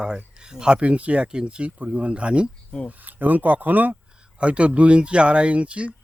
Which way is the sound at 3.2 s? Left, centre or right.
Right.